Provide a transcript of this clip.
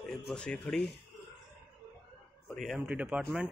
एक बस ये खड़ी और ये MT department.